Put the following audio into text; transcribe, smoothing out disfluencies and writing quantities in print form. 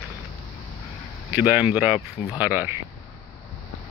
Кидаем драп в гараж.